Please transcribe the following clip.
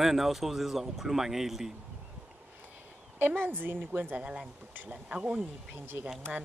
Nawe sowuzizwa ukhuluma ngezilimi. Emanzini kwenzakalani, Buthulani? Akungiphe nje kancane.